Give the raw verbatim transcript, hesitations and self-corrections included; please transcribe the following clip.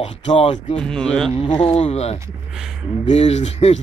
Tash këtë No, ja. Madhe. Dish, dish.